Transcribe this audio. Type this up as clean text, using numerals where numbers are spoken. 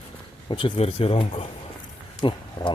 О 4 ранку. Ну, ранку.